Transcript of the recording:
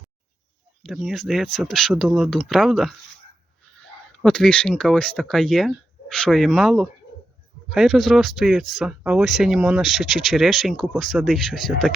Да мені здається, що до ладу, правда? От вишенька ось така є, що є мало. Хай розростується, а осінь можна ще чи черешеньку посадити, щось отаке.